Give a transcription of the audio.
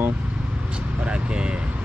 Para que.